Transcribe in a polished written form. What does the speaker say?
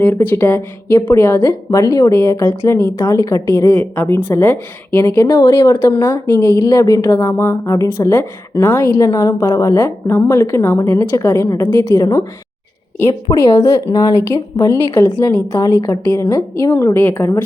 நிரூபிச்சிட்ட, எப்படியாவது வள்ளியோடைய கழுத்தில் நீ தாலி கட்டிரு அப்படின்னு சொல்ல, எனக்கு என்ன ஒரே வருத்தம்னா நீங்கள் இல்லை அப்படின்றதாமா அப்படின்னு சொல்ல, நான் இல்லைனாலும் பரவாயில்ல, நம்மளுக்கு நாம் நினச்ச காரியம் நடந்தே தீரணும், எப்படியாவது நாளைக்கு வள்ளி கழுத்தில் நீ தாலி கட்டிருன்னு இவங்களுடைய.